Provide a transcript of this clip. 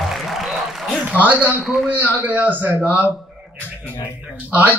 आज आंखों में आ गया सैलाब, आज।